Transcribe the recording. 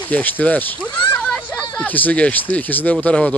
Geçtiler. İkisi geçti, ikisi de bu tarafa doğru.